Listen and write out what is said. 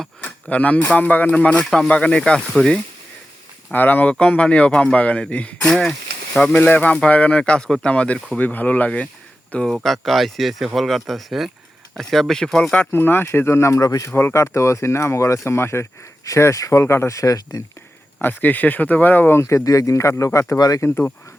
কারণ আমি পাম বাগানের মানুষ, পাম বাগানে কাজ করি, আর আমাকে কোম্পানিও পাম বাগানেরই। হ্যাঁ, সব মিলে পাম বাগানের কাজ করতে আমাদের খুবই ভালো লাগে। তো কাকা আইসি এসে ফল কাটতেছে। আজকে আর বেশি ফল কাটবো না, সেই জন্য আমরা বেশি ফল কাটতেও আসি না। আমার আজকে মাসের শেষ, ফল কাটার শেষ দিন। আজকে শেষ হতে পারে এবং দু একদিন কাটলেও কাটতে পারে, কিন্তু।